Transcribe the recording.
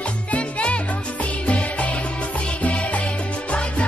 Sendero. Si me ven, si me ven, voy.